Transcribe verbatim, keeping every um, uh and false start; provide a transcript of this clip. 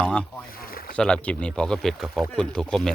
น้องเอา สำหรับคลิปนี้พอก็เป็ดก็ขอบคุณทุกคอมเมนต์.